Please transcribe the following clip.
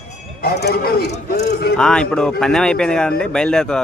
ఇప్పుడు పందెం అయిపోయింది కదండి, బయలుదేరుతారు.